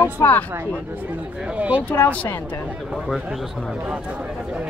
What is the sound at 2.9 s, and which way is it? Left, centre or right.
Speech, centre.